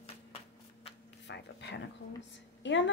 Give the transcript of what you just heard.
Five of Pentacles. And the